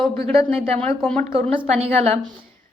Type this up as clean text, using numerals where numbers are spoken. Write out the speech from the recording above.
बिघडत नाही, त्यामुळे कोमट करूनच पाणी घाला.